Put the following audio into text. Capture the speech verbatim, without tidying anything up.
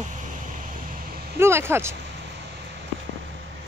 Blume, chodź.